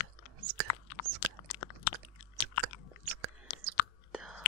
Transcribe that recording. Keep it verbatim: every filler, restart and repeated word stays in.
sk, sk, sk, sk, sk.